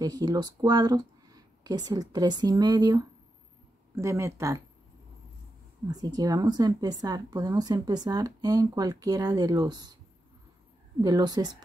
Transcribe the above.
Tejí los cuadros, que es el 3,5 de metal. Así que vamos a empezar, podemos empezar en cualquiera de los espacios.